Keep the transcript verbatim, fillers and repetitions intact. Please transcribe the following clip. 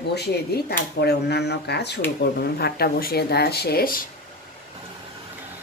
বসিয়ে দিই, তারপরে অন্যান্য কাজ শুরু করবো। ভাতটা বসিয়ে দেওয়া শেষ।